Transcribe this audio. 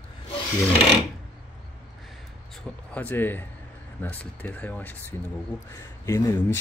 얘는 화재 났을 때 사용하실 수 있는 거고, 얘는 음식.